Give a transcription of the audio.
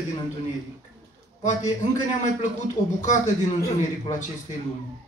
Din întuneric. Poate încă ne-a mai plăcut o bucată din întunericul acestei lumi.